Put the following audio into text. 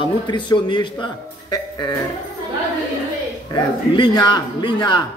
A nutricionista Linhá.